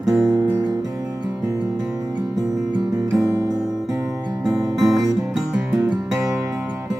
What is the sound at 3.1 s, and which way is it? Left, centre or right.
Music, right.